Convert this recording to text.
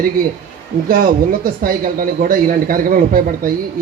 పెరిగి ఇంకా ఉన్నత స్థాయికి వెళ్ళడానికి కూడా ఇలాంటి కార్యక్రమాలు ఉపయోగపడతాయి.